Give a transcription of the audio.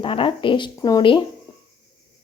Taste ನೋಡಿ.